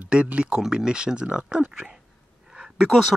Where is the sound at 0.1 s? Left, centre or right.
Right.